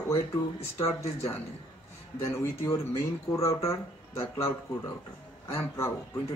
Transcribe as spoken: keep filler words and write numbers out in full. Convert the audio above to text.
Way to start this journey than with your main core router, the CloudCore router. I am proud to introduce.